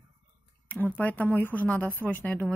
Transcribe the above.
Вот поэтому их уже надо срочно, я думаю,